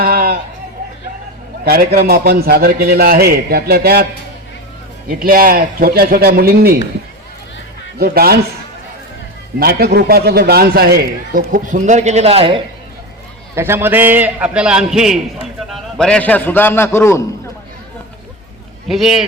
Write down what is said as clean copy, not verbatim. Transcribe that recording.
हा कार्यक्रम आपण सादर केलेला आहे. त्यातल्या त्यात इथल्या छोट्या छोट्या मुलींनी जो डान्स, नाटक रूपाचा जो डान्स आहे, तो खूप सुंदर केलेला आहे. त्याच्यामध्ये आपल्याला आणखी बऱ्याचशा सुधारणा करून हे जे.